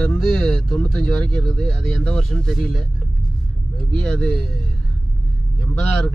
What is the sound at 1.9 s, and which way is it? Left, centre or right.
Speech, left.